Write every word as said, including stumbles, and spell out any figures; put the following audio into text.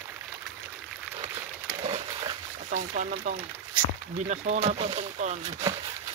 Atong kuan na tong binaso na to tong kuan.